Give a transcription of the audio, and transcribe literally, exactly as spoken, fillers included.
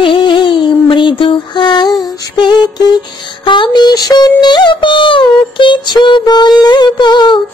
মৃদু হাসবে কি? আমি শুনবো, কিছু বলবো।